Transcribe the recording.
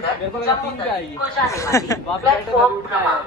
मेरे को लगा 3 पे आएगी। वहाँ पे बैठे थे, अभी उठ के आए।